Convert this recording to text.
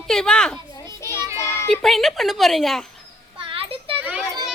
ஓகேவா? இப்போ என்ன பண்ண போறீங்க?